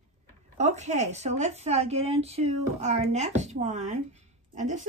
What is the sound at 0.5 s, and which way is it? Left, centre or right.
A woman's voice, centre.